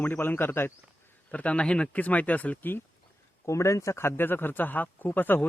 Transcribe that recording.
कोंबडी पालन करतायत तर त्यांना हे नक्कीच माहिती असेल की कोंबड्यांच्या खाद्याचा खर्च हा खूप असा होत.